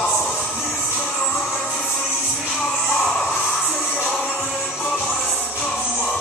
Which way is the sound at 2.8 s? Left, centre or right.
Centre.